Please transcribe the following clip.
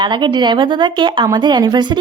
তার আগে ড্রাইভার দাদাকে আমাদের অ্যানিভার্সারি।